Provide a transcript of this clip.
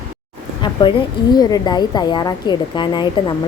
അപ്പോൾ ഈ ഒരു ഡൈ തയ്യാറാക്കി എടുക്കാനായിട്ട് നമ്മൾ